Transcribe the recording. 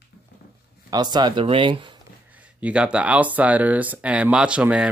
Outside the ring, you got the Outsiders and Macho Man.